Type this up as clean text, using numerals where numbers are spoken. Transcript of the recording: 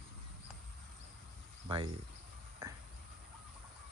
ใบ